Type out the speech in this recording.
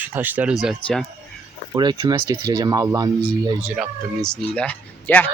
Şu taşları düzelteceğim. Buraya kümes getireceğim Allah'ın izniyle, Yüce Rabbimin izniyle. Gel.